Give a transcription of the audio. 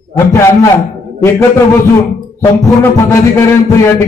आमचे अण्णा एकत्र बसून संपूर्ण पदाधिकाऱ्यांचं या ठिकाणी.